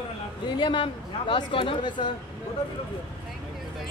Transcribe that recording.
Genelia ma'am, last corner.